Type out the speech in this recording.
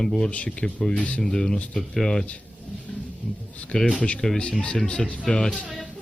Наборчики по 8,95. Скрипочка 8,75.